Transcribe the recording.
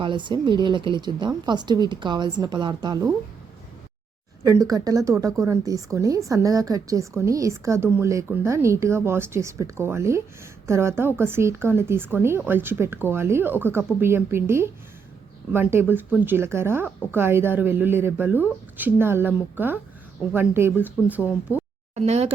ఆలస్యం, వీడియోలోకి వెళ్ళి చూద్దాం. ఫస్ట్ వీటికి కావాల్సిన పదార్థాలు: 2 కట్టల తోటకూరను తీసుకొని సన్నగా కట్ చేసుకొని ఇసుక దుమ్ము లేకుండా నీట్గా వాష్ చేసి పెట్టుకోవాలి. తర్వాత ఒక స్వీట్ కార్న్ తీసుకొని ఒలిచి పెట్టుకోవాలి. ఒక కప్పు బియ్యం పిండి, 1 టేబుల్ స్పూన్ జీలకర్ర, ఒక 5-6 వెల్లుల్లి రెబ్బలు, చిన్న అల్లం ముక్క, 1 టేబుల్ స్పూన్ సోంపు సన్నగా.